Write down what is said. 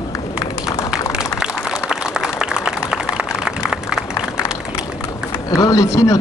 Rollicino.